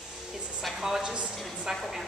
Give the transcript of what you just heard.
He's a psychologist and psychoanalyst.